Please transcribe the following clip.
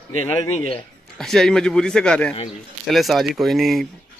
देना नहीं गया। अच्छा जी, मजबूरी से कर रहे हैं। हाँ जी। चले साजी, कोई नहीं।